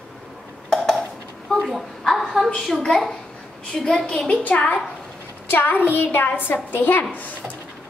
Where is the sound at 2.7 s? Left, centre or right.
Centre.